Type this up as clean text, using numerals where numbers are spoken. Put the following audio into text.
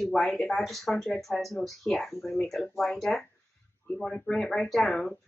Wide. If I just contoured Claire's nose here, I'm going to make it look wider. You want to bring it right down.